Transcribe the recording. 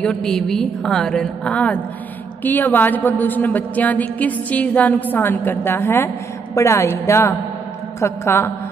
ٹی وی، ہارن آدی۔ کی آواز پردوشن بچیاں دی کس چیز دا نقصان کردا ہے؟ پڑھائی دا۔ کھکھا۔